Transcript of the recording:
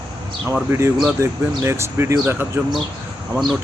আমার ভিডিওগুলো দেখবেন। নেক্সট ভিডিও দেখার জন্য আমার।